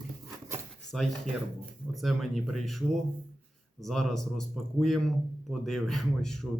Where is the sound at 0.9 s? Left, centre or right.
Centre.